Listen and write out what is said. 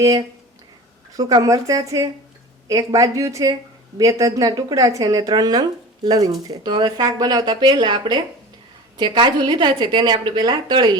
2 સૂકા મરચાં છે, એક બાજ્યું છે, 2 તજના ટુકડા છે અને 3 નંગ લવિંગ છે. તો હવે શાક બનાવતા પહેલાં આપણે જે કાજુ લીધા છે તેને આપણે પહેલાં તળી.